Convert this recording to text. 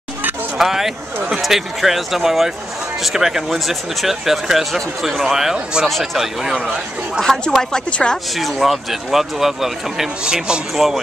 Hi, I'm David Krasnow. My wife just got back on Wednesday from the trip. Beth Krasnow from Cleveland, Ohio. What else should I tell you? What do you want to know? How did your wife like the trip? She loved it. Loved it, loved it, loved it. Came home glowing.